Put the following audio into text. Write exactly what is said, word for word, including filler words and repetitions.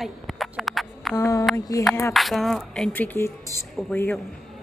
आ, ये है आपका entry gate over here.